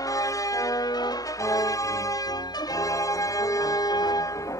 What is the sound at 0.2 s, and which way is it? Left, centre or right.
Music, left.